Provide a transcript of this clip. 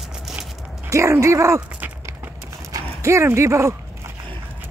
Get him, Debo! Get him, Debo!